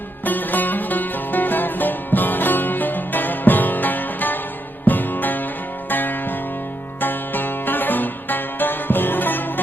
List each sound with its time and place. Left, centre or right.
0.3 s music: left